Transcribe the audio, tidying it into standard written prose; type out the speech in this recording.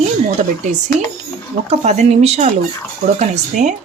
మూత పెట్టేసి ఒక 10 నిమిషాలు ఉడకనిస్తే.